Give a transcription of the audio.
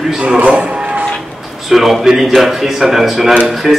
Plus innovants, selon les lignes directrices internationales très